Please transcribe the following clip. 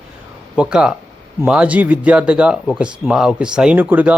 ఒక మాజీ విద్యార్థిగా, ఒక సైనికుడిగా.